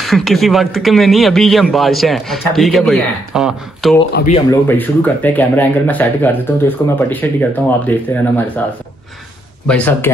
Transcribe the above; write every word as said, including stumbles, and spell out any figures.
किसी वक्त के में नहीं, अभी के हम बादशाह हैं। अच्छा, ठीक है भाई। हाँ तो अभी हम लोग भाई शुरू करते हैं। कैमरा एंगल मैं सेट कर देता हूँ, तो इसको मैं पट्टी शट्टी करता हूँ, आप देखते रहना हमारे साथ। भाई साहब।